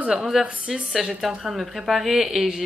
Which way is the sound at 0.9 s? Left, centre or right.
Centre.